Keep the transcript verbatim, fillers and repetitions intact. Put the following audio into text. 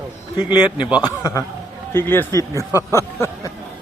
พริกเลียดนี่บ่ พริกเลียดฟิตนี่บ่